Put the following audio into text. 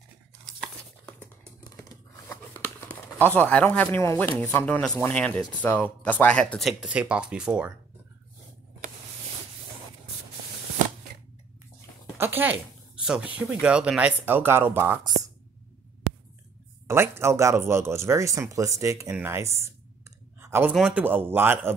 Also, I don't have anyone with me, so I'm doing this one-handed. So that's why I had to take the tape off before. Okay, so here we go, the nice Elgato box. I like Elgato's logo. It's very simplistic and nice. I was going through a lot of